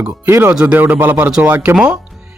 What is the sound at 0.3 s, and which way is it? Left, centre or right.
Speech, right.